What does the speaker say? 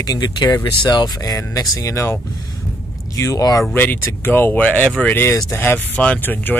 Taking good care of yourself, and next thing you know, you are ready to go wherever it is to have fun, to enjoy.